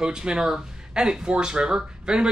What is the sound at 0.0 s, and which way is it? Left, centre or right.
Speech, centre.